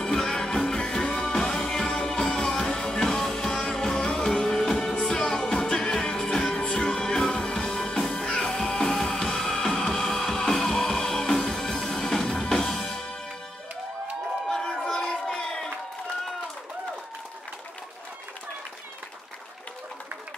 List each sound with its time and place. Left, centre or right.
0.0 s music: centre
14.5 s a sound: centre
14.9 s crowd: centre